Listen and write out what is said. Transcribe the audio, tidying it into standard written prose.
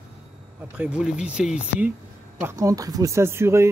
Après, vous le vissez ici. Par contre, il faut s'assurer.